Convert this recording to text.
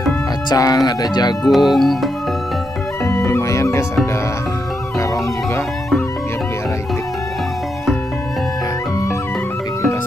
Kacang, ada jagung, lumayan guys, ada terong juga. Dia pelihara itik juga. Ya, tapi kita.